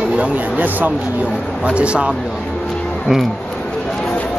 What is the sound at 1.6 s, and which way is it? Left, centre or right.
Speech, right.